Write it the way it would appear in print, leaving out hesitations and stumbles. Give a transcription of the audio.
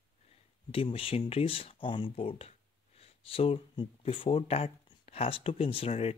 the machineries on board. So before that has to be incinerated.